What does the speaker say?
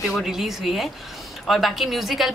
पे वो रिलीज़ हुई है। और बाकी म्यूज़िक।